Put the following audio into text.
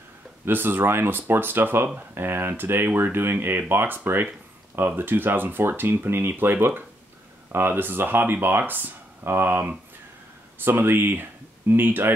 This is Ryan with Sports Stuff Hub, and today we're doing a box break of the 2014 Panini Playbook. This is a hobby box. Some of the neat